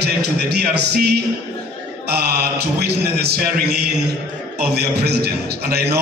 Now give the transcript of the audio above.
To the DRC to witness the swearing in of their president. And I know.